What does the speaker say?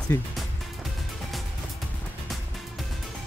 Sí.